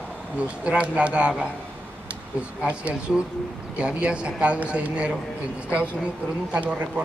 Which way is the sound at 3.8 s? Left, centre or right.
Right.